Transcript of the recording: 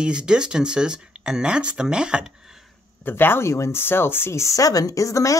These distances, and that's the MAD. The value in cell C7 is the MAD.